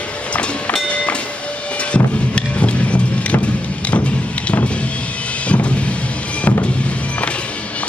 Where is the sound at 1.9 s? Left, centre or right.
Left.